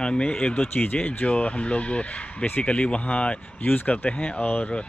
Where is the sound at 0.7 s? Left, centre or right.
Left.